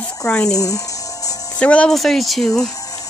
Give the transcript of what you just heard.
Grinding. So we're level 32.